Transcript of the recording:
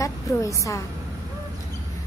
Broesa.